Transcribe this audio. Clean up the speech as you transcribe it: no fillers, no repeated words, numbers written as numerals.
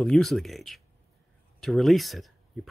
Use of the gauge. To release it, you